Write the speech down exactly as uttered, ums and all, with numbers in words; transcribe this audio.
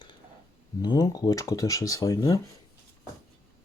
No, kółeczko też jest fajne.